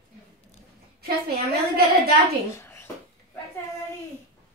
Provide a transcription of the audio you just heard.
Trust me, I'm really good at dodging. Ready.